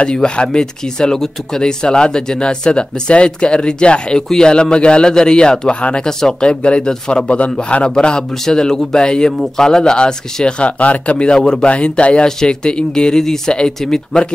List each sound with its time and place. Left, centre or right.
0.0 s speech: centre